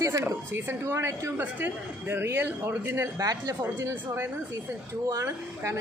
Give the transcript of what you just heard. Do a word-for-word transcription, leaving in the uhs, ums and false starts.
Season two season two ആണ് ഏറ്റവും best. The real original battle of originals എന്ന് പറയുന്നത് സീസൺ ടു ആണ്. കാരണം.